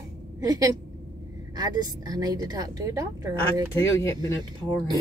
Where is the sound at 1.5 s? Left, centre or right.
Centre.